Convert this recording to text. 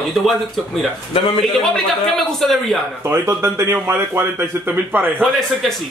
Yo te voy a decir, mira, y te voy a explicar qué me gusta de Rihanna. Toditos han tenido más de 47,000 parejas. Puede ser que sí.